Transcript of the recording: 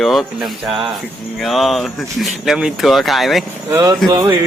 โจ๊ก กินน้ำชา อ๋อแล้วมีถั่วขายไหม เออตัวไม่